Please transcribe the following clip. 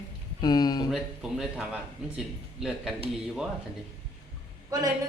ผมเลยถามว่ามันสิเลิกกันอีหลีอยู่บ่ซั่นดิ ก็เลยนึก